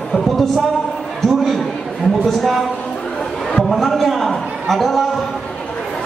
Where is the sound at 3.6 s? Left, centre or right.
Centre.